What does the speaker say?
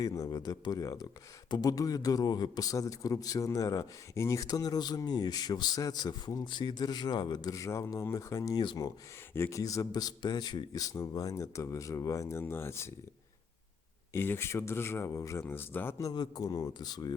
Наведе порядок, побудує дороги, посадить корупціонера, і ніхто не розуміє, що все це функції держави, державного механізму, який забезпечує існування та виживання нації. І якщо держава вже не здатна виконувати свої